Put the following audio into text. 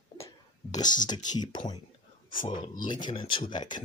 This is the key point for linking into that.